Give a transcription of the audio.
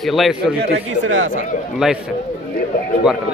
الله يستر. الله يستر. تبارك الله.